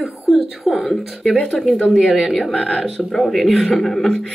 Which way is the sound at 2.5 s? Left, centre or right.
Left.